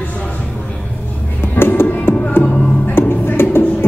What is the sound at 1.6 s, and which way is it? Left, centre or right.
Music, left.